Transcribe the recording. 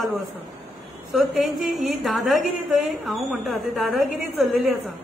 चालू आसा. सो तेंची ही दादागिरी थंय हांव म्हणटा, ती दादागिरी चल्लेली आसा.